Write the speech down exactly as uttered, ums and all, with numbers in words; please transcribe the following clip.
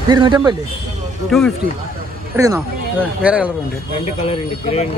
ഇരുന്നൂറ്റമ്പല്ലേ? To fifty എടുക്കുന്നോ? വേറെ കളറുണ്ട്. രണ്ട് കളർ ഉണ്ട്, ഗ്രേ.